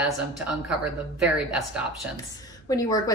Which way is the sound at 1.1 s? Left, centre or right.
Centre.